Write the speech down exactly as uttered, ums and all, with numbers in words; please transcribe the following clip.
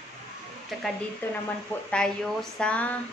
Tsaka dito naman po tayo sa